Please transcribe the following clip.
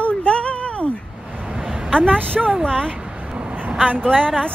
Long. I'm not sure why. I'm glad I